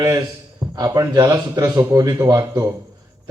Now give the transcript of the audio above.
वेळेस आपण ज्याला सूत्र सोपवली तो वागतो.